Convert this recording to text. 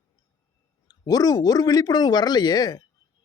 ஒரு விழிப்புணர்வு வரலையே.